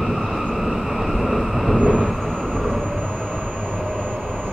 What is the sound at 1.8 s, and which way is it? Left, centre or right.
Vehicle, left.